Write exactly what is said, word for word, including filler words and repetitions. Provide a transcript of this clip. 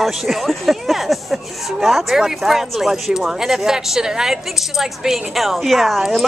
She, Oh, yes. Yes, you are. Very That's what- that's friendly. what she wants, And yeah. affectionate. I think she likes being held. Yeah, it